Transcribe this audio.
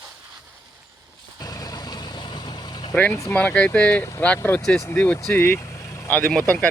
Friends, మనకైతే tractor వచ్చేసింది. వచ్చి అది మొత్తం.